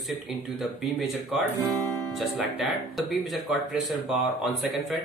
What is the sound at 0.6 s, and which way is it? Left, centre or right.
Speech, centre.